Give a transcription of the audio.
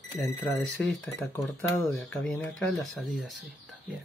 La entrada es esta, está cortado, de acá viene acá, la salida es esta. Bien.